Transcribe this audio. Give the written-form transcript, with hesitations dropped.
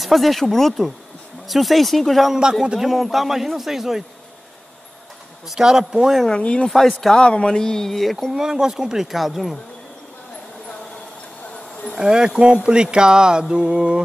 Fazer eixo bruto. Se o 6.5 já não dá conta de montar, imagina o 6.8. Os caras põem e não faz cava, mano. E é um negócio complicado, mano. É complicado.